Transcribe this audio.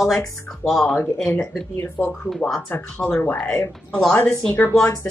Alex clog in the beautiful Kuwata colorway. A lot of the sneaker blogs